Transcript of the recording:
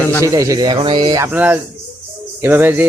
সেটাই সেটাই। এখন এই আপনারা এভাবে যে।